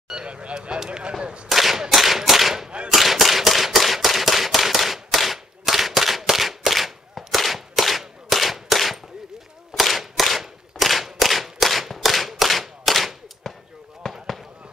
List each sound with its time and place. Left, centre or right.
0.1 s speech: right
1.5 s whip: centre
2.9 s a sound: centre
8.3 s gunshot: centre
9.7 s whip: centre
10.8 s clapping: centre
14.0 s fireworks: centre